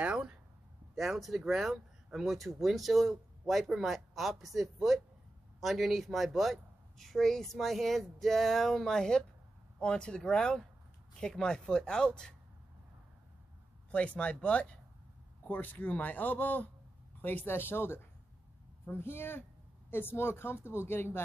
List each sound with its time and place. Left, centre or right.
0.0 s a sound: centre
0.9 s speech: centre
13.9 s a woman's voice: centre; by 21.2 s left